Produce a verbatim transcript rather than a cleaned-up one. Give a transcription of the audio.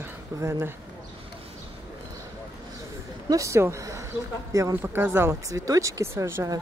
Вене. Ну все, я вам показала, цветочки сажают.